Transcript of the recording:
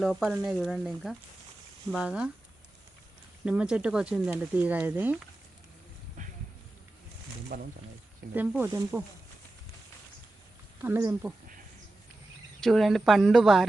లోపల ఉన్నాయి చూడండి. ఇంకా బాగా నిమ్మ చెట్టుకు వచ్చిందండి తీగ ఇది. తెంపు తెంపు అన్న తెంపు. చూడండి పండు.